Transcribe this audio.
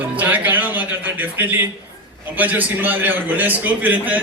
ಚೆನ್ನಾಗಿ ಕನ್ನಡ ಮಾತಾಡ್ತಾರೆ. Definitely ಅಪ್ಪಾಜಿಯವ್ರ cinema ಅಂದ್ರೆ ಅವ್ರಿಗೆ ಒಳ್ಳೆ ಸ್ಕೋಪ್ ಇರುತ್ತೆ.